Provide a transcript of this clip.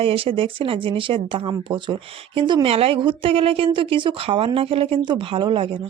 এসে দেখছি না জিনিসের দাম প্রচুর, কিন্তু মেলায় ঘুরতে গেলে কিন্তু কিছু খাবার না খেলে কিন্তু ভালো লাগে না।